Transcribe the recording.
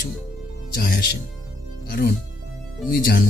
যায় আসে না, কারণ তুমি জানো।